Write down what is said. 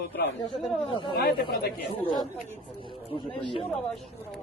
Травня. Знаєте про таке? Дуже приємно.